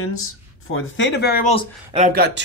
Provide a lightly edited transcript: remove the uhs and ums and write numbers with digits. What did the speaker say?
For the theta variables, and I've got